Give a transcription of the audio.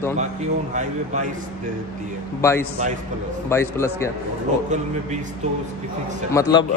बाकी on highway 22 दे देती है। 22 22 प्लस। 22 प्लस क्या? और लोकल में 20 तो उसकी फिक्स है। मतलब।